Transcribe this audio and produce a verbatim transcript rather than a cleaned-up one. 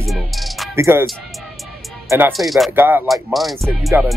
Because, and I say that God-like mindset, you gotta